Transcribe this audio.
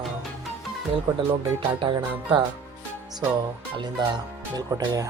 ಮೇಲ್ಕೋಟೆಲ್ಲಿ ಹೋಗಿ night halt ಆಗೋಣ ಅಂತ. ಸೊ ಅಲ್ಲಿಂದ ಮೇಲ್ಕೋಟೆಗೆ.